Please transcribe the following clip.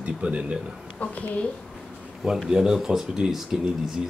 Deeper than that. Okay. The other possibility is kidney disease.